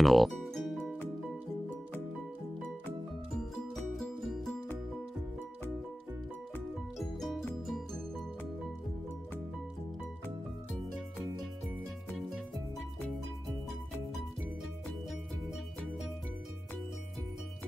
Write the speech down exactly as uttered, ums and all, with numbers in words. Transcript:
No.